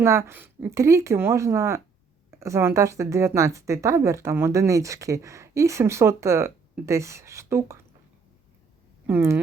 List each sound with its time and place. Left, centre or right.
0.0 s speech: centre
9.0 s speech: centre